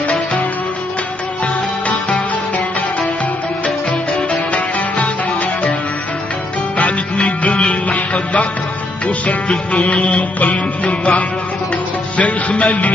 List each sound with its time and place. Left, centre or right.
4.3 s music: left
6.8 s music: left